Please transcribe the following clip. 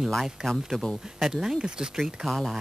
Life comfortable at Lancaster Street, Carlisle.